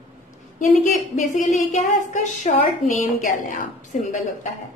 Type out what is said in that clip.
यानी कि बेसिकली ये क्या है, इसका शॉर्ट नेम कह लें आप, सिंबल होता है।